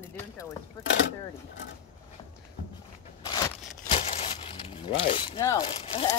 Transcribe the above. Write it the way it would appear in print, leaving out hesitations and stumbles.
The Dunto is freaking 30. Right. No.